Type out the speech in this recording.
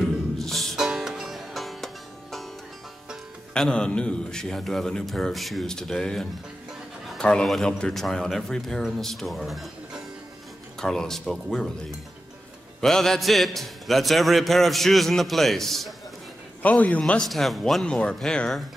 Anna knew she had to have a new pair of shoes today, and Carlo had helped her try on every pair in the store. Carlo spoke wearily. Well, that's it. That's every pair of shoes in the place. Oh, you must have one more pair.